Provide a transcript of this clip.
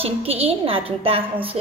Chín kỹ là chúng ta sữa.